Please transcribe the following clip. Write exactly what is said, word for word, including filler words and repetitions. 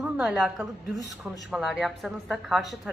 Bununla alakalı dürüst konuşmalar yapsanız da karşı taraf